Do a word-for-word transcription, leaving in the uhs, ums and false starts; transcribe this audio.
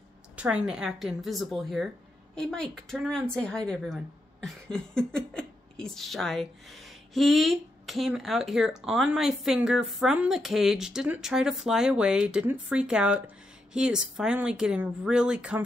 Trying to act invisible here. Hey, Mike, turn around and say hi to everyone. He's shy. He came out here on my finger from the cage, didn't try to fly away, didn't freak out. He is finally getting really comfortable.